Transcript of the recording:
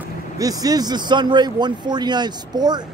This is the Sunray 149 Sport.